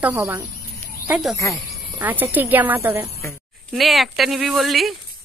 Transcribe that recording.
ᱦᱚᱸ ᱵᱟᱝ, ᱛᱟᱭ ᱛᱚ? ᱦᱮᱸ᱾ ᱟᱪᱪᱷᱟ, ᱴᱷᱤᱠ ᱜᱮᱭᱟ, ᱢᱟ ᱛᱚᱵᱮ᱾ নে, একটা নিবি বললি।